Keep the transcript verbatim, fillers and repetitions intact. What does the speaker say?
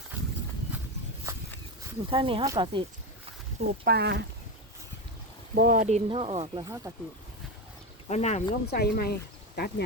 ทางนี้เขาก็สิ สูบปลา บ่อดินเขาออกแล้วเขาก็สิ เอาน้ำลงใส่ไหมตัดหญ้า